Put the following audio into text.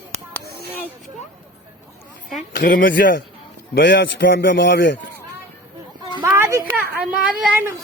Kırmızı, beyaz, pembe, mavi. Mavi, mavi vermemiş.